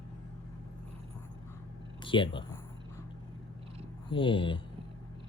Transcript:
เครียดบ่ เออ